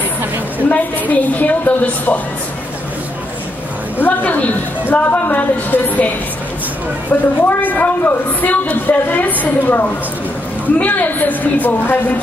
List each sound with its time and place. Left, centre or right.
0.7 s a woman's voice: left
4.0 s a woman's voice: left
7.1 s a woman's voice: left